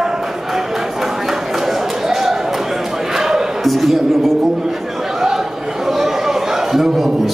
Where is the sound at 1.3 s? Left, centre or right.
Centre.